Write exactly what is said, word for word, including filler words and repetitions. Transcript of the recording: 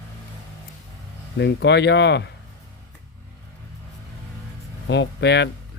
หนึ่งกย หกแปด